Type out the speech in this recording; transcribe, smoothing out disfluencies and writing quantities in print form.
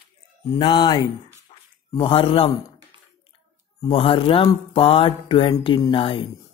9 Muharram, Muharram part 29.